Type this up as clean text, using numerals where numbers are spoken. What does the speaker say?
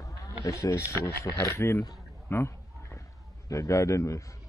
Ese es su jardín, ¿no? The garden with.